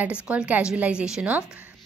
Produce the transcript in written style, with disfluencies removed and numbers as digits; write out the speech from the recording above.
That is called casualization of